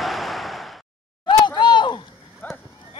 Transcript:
Go, go!